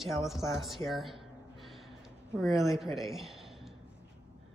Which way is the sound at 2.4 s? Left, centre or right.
Centre.